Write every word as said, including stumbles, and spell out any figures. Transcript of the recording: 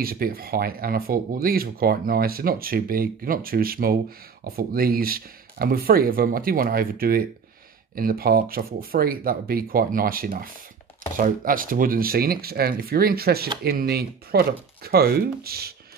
A bit of height, and I thought, well, these were quite nice. They're not too big, they're not too small. I thought these, and with three of them, I didn't want to overdo it in the parks. I thought three, that would be quite nice enough. So that's the wooden Scenics. And if you're interested in the product codes,